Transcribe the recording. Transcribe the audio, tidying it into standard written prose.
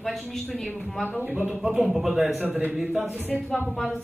Обаче нищо не им е помагало. И потом попадает в центр реабилитации. И след това попадат.